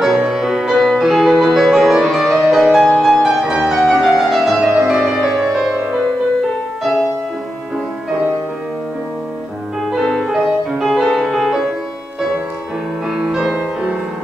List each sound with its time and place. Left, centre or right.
0.0 s music: centre
10.0 s music: centre
10.4 s music: centre
13.1 s music: centre